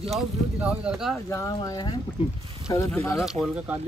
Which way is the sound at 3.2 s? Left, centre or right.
Centre.